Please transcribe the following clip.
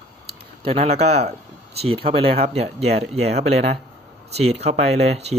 จากนั้นเราก็ฉีดเข้าไปเลยครับเนี่ยแหย่แหย่เข้าไปเลยนะ ฉีดเข้าไปเลยฉีด